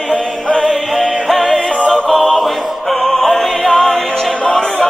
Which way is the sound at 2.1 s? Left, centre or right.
Centre.